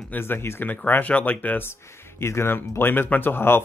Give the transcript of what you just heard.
Is that he's going to crash out like this. He's going to blame his mental health.